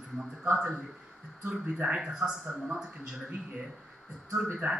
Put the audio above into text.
في المنطقات اللي التربة تاعتها، خاصة المناطق الجبلية، التربة تاعتها.